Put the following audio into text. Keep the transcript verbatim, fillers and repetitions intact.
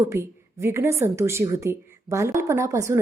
गोपी विघ्न संतोषी होती. बालपणापासून.